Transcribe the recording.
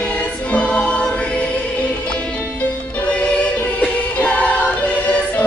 His glory. We beheld his